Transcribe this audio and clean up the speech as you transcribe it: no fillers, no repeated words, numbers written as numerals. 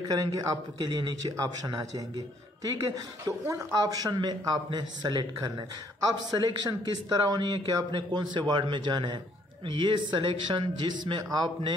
करेंगे, आपके लिए नीचे ऑप्शन आ जाएंगे, ठीक है। तो उन ऑप्शन में आपने सेलेक्ट करना है। अब सिलेक्शन किस तरह होनी है कि आपने कौन से वार्ड में जाना है, ये सिलेक्शन जिसमें आपने।